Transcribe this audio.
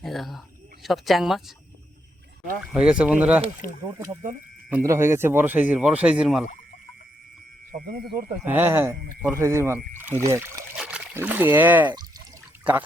এই দেখো সব চ্যাং মাছ। হয়ে গেছে বন্ধুরা, বন্ধুরা হয়ে গেছে বড় সাইজের মাল। হ্যাঁ হ্যাঁ, বড় সাইজের মাল। এই দেখ, এই দেখ। কাকা।